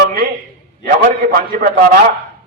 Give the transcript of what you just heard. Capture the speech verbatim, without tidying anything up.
ఎవరికి పంచిపెట్టాలా?